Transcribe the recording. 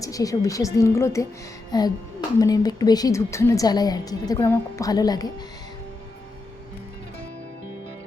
সেই সব বিশেষ দিনগুলোতে মানে একটু বেশি ধূপধুনো জ্বালাই আর কি, তাতে করে আমার খুব ভালো লাগে।